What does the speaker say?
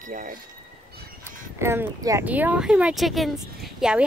Yard. Yeah, do you all hear my chickens? Yeah, we